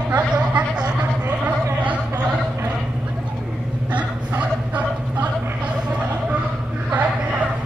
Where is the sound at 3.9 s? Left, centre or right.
Right.